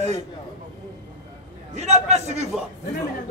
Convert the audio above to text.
Ye. UDPS viva!